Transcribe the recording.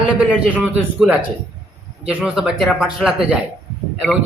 লেভেলের যে সমস্ত স্কুল আছে, যে সমস্ত বাচ্চারা পাঠশালাতে যায় এবং।